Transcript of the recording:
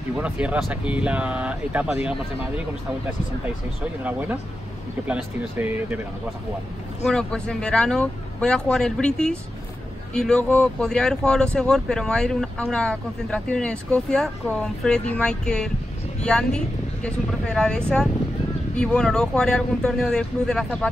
Y bueno, cierras aquí la etapa, digamos, de Madrid con esta vuelta de 66 hoy, enhorabuena. ¿Y qué planes tienes de verano? ¿Qué vas a jugar? Bueno, pues en verano voy a jugar el British y luego podría haber jugado los Egor, pero me voy a ir a una concentración en Escocia con Freddy, Michael y Andy, que es un profe de la DESA. Y bueno, luego jugaré algún torneo del Club de la Zapatera.